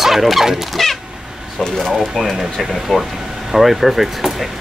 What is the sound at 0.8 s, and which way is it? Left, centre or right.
Speech, centre.